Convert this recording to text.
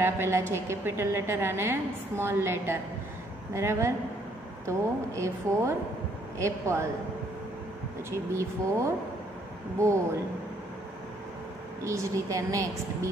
આપેલા છે, capital letter અને સ્મોલ લેટર, બરાબર? તો એ ફોર એપલ, પછી બી ફોર બોલ. એ જ રીતે નેક્સ્ટ બી.